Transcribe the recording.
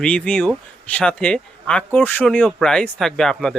Review, সাথে আকর্ষণীয় price থাকবে আপনাদের।